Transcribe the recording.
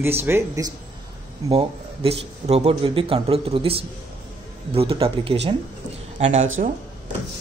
This way this robot will be controlled through this Bluetooth application. And also